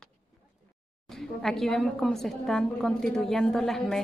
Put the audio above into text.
Aquí vemos cómo se están constituyendo las mesas.